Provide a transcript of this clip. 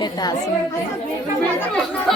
असं म्हणते.